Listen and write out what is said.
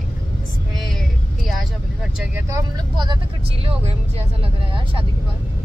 इसमें भी आज हमने खर्चा किया, तो हम लोग बहुत ज़्यादा खर्चीले हो गए, मुझे ऐसा लग रहा है यार शादी के बाद।